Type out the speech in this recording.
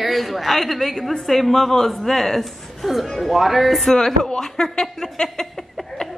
I had to make it the same level as this. Water? So that I put water in it.